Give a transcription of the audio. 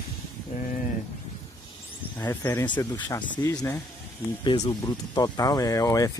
A referência do chassi, né? Em peso bruto total é OF.